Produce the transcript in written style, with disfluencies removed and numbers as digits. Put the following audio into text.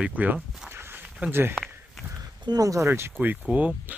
있고요. 현재 콩농사를 짓고 있고.